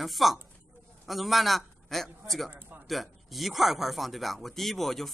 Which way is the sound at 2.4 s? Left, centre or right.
Right.